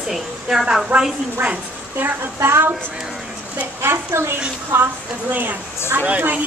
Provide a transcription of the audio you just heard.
They're about rising rents. They're about the escalating cost of land. I